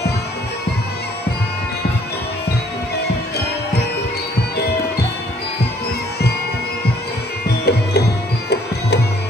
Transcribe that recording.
(no speech)